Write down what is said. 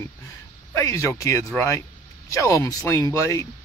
Raise your kids right. Show them Sling Blade.